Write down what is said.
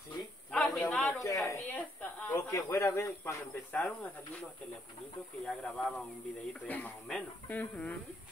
Sí. Arruinaron la fiesta. O que fuera a ver, cuando empezaron a salir los telefonitos que ya grababan un videíto ya más o menos.